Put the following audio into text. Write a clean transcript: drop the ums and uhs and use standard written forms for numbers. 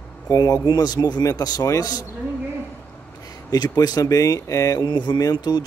Com algumas movimentações e depois também é um movimento.